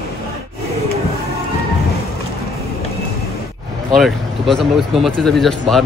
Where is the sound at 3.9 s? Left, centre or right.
Centre.